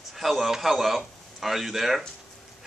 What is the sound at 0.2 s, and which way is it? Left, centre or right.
A man's voice, centre.